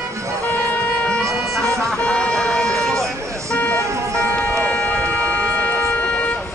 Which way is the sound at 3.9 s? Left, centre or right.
Right.